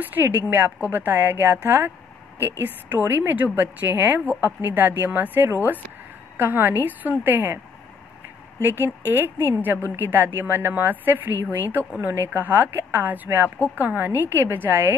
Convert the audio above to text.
Reading में आपको बताया गया था कि इस स्टोरी में जो बच्चे हैं वो अपनी दादी अम्मा से रोज़ कहानी सुनते हैं, लेकिन एक दिन जब उनकी दादी अम्मा नमाज से फ्री हुई तो उन्होंने कहा कि आज मैं आपको कहानी के बजाय।